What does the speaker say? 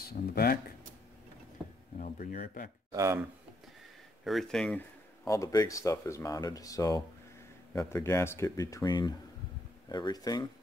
On the back, and I'll bring you right back. Everything, all the big stuff is mounted, so got the gasket between everything.